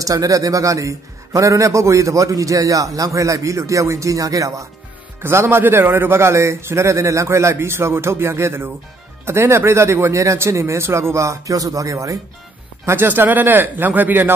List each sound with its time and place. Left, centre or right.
0.0 s a man's voice: right
5.2 s a man's voice: right
12.8 s speech: right